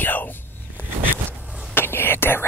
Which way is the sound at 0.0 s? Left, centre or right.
Left.